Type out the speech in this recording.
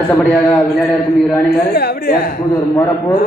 அடுத்தபடியாக விளையாட இருக்கும் இரு அணிகள் எஸ் புதூர் மொரப்பூர்.